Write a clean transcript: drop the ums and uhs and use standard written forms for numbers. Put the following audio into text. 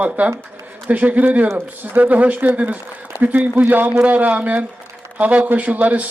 Teşekkür ediyorum. Sizler de hoş geldiniz. Bütün bu yağmura rağmen hava koşulları.